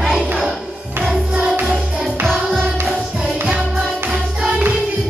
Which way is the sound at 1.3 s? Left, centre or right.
Right.